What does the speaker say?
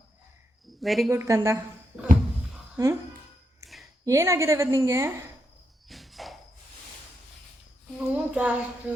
Very good ಕಂದ. ಹ್ಞೂ, ಏನಾಗಿದೆ ಇವತ್ತು ನಿಂಗೆ? ನೋವು ಜಾಸ್ತಿ.